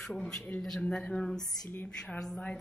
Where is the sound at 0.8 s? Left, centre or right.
Left.